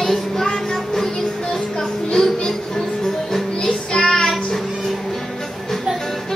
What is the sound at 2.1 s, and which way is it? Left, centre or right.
Music, centre.